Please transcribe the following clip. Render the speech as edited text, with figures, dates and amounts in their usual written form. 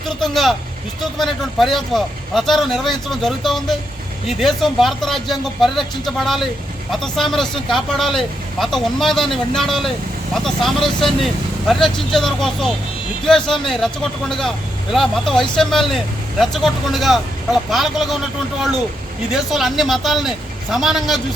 విస్తృతమైనటువంటి ప్రచారం నిర్వహించడం జరుగుతూ ఉంది. ఈ దేశం భారత రాజ్యాంగం పరిరక్షించబడాలి, మత సామరస్యం కాపాడాలి, మత ఉన్మాదాన్ని వెన్నాడాలి, మత సామరస్యాన్ని పరిరక్షించేదానికోసం విద్వేషాన్ని రెచ్చగొట్టకుండా, ఇలా మత వైషమ్యాల్ని రెచ్చగొట్టకుండా వాళ్ళ పాలకులుగా ఉన్నటువంటి వాళ్ళు ఈ దేశంలో అన్ని మతాలని సమానంగా చూసి.